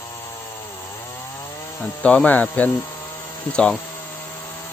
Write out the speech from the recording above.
ต่อมาแผ่นที่สอง